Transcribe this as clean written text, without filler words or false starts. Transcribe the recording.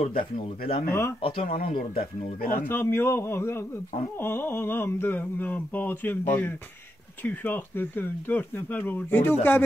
Orada dəfn olub, eləmi? Ha? Atan, anan da orada dəfn olub, eləmi? Atam yox, anamdır, bacımdır, iki uşaqdır, dörd nəfər orada. İndi o qəbir.